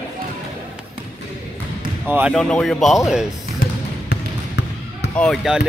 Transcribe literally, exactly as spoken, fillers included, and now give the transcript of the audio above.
Oh, I don't know where your ball is. Oh,